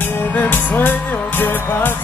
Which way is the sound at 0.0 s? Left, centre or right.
Left.